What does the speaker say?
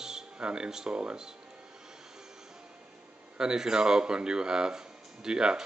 And install it. And if you now open, you have the app.